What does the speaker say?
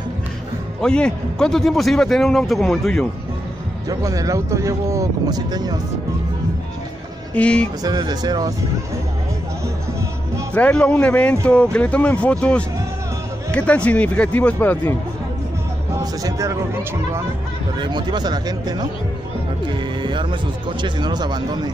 Oye, ¿cuánto tiempo se iba a tener un auto como el tuyo? Yo con el auto llevo como 7 años. Y empecé desde ceros. Traerlo a un evento, que le tomen fotos, ¿qué tan significativo es para ti? No, pues se siente algo bien chingón, pero motivas a la gente, ¿no? A que arme sus coches y no los abandone.